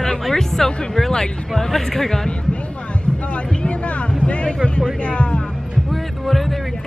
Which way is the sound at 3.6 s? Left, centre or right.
Left.